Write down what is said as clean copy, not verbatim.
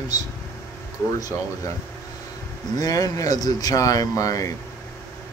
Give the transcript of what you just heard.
Of course, all the time. And then at the time, my